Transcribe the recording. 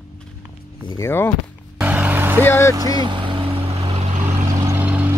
Jó. Szia, öcsi!